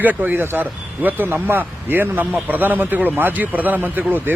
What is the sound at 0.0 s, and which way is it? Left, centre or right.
Speech, right.